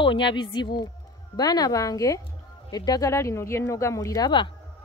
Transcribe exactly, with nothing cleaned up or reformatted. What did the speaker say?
Wonya bizibu. Baana bange, eddagala lino lyennoga muliraba.